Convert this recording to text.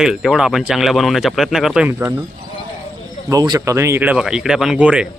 येईल तेवढा आपण चांगल्या बनवण्याचा प्रयत्न करतोय मित्रांनो. बघू शकता तुम्ही, इकडे बघा, इकडे पण गोरे.